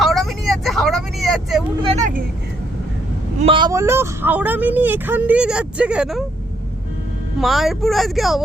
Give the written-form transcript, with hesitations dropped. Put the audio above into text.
Howrah mini যাচ্ছে, Howrah mini যাচ্ছে, উঠবে নাকি? মা বললো হাওড়া মিনি এখান দিয়ে যাচ্ছে কেন? মায়ের পুরো আজকে।